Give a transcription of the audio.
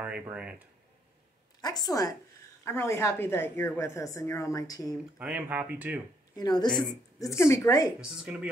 brand. Excellent. I'm really happy that you're with us and you're on my team. I am happy too. You know, this is going to be great. This is going to be